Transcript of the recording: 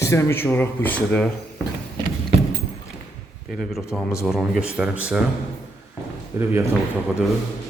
İstəyirəm ilk olaraq bu hissədə belə bir otağımız var, onu göstərim sizə. Belə bir yataq otağıdır.